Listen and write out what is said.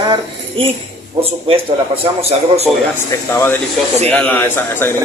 Y por supuesto la pasamos sabroso, ¿verdad? Estaba delicioso, sí. Mira esa.